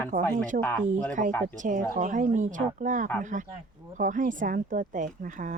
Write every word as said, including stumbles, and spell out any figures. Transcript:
ขอให้โชคดี ใครกดแชร์ขอให้มีโชคลาภนะคะ ขอให้สามตัวแตกนะคะ